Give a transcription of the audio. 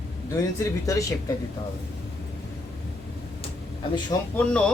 2 ইঞ্চির ভিতরে শেপটা দিতে হবে। আমি সম্পূর্ণ।